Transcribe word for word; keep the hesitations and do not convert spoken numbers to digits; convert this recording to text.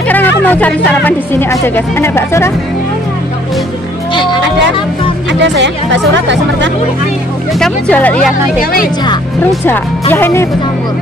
Sekarang aku mau cari sarapan di sini aja, guys. Enak bakso ra? Eh, ada, ada saya. Bakso ora, bakso mercon. Kamu jualan iya nanti. Rujak. Rujak. Ya ini.